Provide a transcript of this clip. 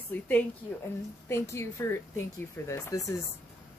Thank you, and thank you for this. This is.